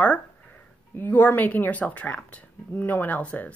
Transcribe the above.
You're making yourself trapped. No one else is.